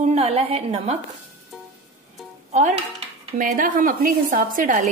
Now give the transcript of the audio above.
डाला है नमक और मैदा हम अपने हिसाब से डालेंगे।